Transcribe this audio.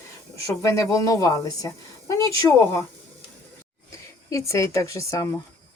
Щоб ви не волнувалися. Ну нічого. І цей так же само.